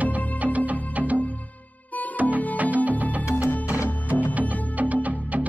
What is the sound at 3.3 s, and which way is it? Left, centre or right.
Music, left.